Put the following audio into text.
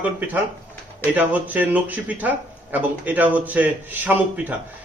পিঠা, এটা হচ্ছে নকশি পিঠা এবং এটা হচ্ছে শামুক পিঠা।